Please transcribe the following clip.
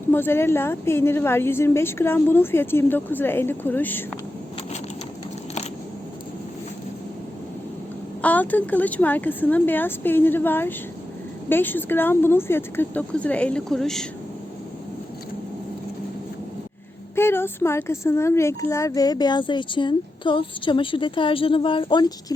Mozzarella peyniri var 125 gram, bunun fiyatı 29 lira 50 kuruş. Altın Kılıç markasının beyaz peyniri var. 500 gram, bunun fiyatı 49 lira 50 kuruş. Peros markasının renkliler ve beyazlar için toz çamaşır deterjanı var. 12